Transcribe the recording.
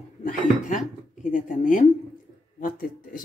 ناحيتها كده تمام. غطت.